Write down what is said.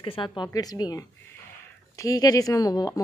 इसके साथ पॉकेट्स भी हैं, ठीक है जी। इसमें।